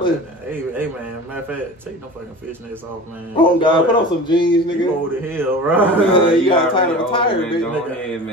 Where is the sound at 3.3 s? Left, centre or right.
Centre.